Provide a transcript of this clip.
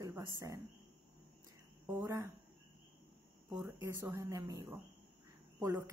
Él va a hacer. Ora por esos enemigos, por los que